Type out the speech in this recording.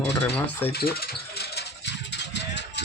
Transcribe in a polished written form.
ನೋಡ್ರಿ, ಮಸ್ತ್ ಐತಿ.